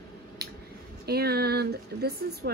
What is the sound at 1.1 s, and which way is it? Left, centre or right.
Speech, right.